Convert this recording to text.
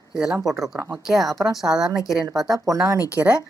இதெல்லாம் போட்டிருக்கிறோம். ஓகே, அப்புறம் சாதாரண கீரைன்னு பார்த்தா பொன்னாங்கண்ணி கீரை.